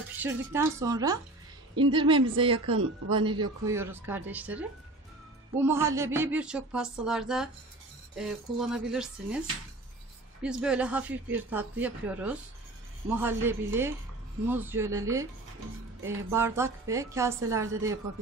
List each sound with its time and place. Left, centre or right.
0.2 s a woman's voice: centre
10.4 s a woman's voice: centre
16.3 s a woman's voice: centre